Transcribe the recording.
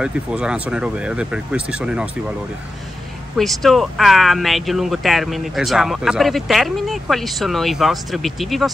Il tifoso arancio-nero-verde, perché questi sono i nostri valori. Questo a medio-lungo termine, diciamo. Esatto. A breve termine, quali sono i vostri obiettivi, i vostri